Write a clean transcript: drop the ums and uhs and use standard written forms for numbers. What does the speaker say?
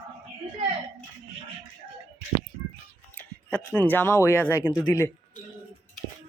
এতদিন জামা হইয়া যায় কিন্তু দিলে।